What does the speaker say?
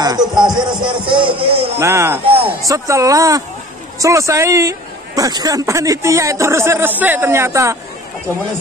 Nah, setelah selesai bagian panitia itu resik-resik ternyata.